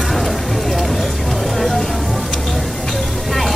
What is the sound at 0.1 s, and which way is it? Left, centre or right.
Vehicle, centre.